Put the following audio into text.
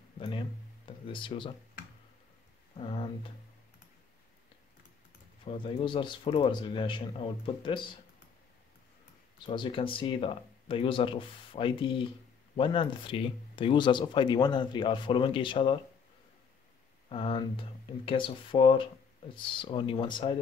the name, this user. And for the users followers relation, I will put this. So as you can see, the user of ID 1 and 3, the users of ID 1 and 3 are following each other, and in case of 4, it's only one-sided.